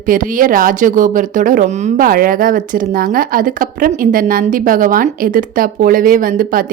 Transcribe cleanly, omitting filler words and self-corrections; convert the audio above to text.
பெரிய ராஜகோபுரத்தோட ரொம்ப அழகாக வச்சுருந்தாங்க. அதுக்கப்புறம் இந்த நந்தி பகவான் எதிர்த்தா போலவே வந்து.